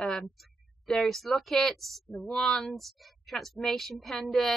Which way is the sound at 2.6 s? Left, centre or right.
Centre.